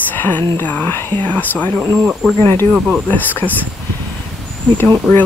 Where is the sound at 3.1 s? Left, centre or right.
Left.